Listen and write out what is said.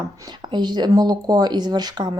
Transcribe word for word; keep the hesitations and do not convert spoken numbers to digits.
Молоко із вершками.